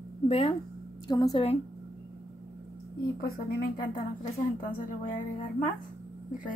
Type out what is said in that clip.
Vean cómo se ven. Y pues a mí me encantan las fresas, entonces le voy a agregar más.